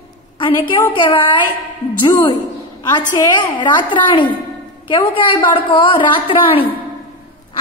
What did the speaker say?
આને કેવું કહેવાય? જુઈ. આ છે રાતરાણી. કેવું કહેવાય બાળકો? રાતરાણી.